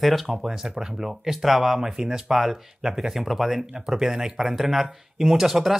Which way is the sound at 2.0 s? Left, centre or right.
Right.